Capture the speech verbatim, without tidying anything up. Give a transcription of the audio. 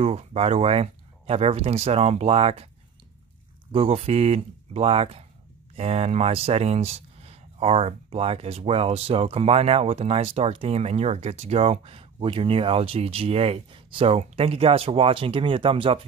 By the way, have everything set on black, Google Feed black, and my settings are black as well. So combine that with a nice dark theme and you're good to go with your new L G G eight. So thank you guys for watching. Give me a thumbs up.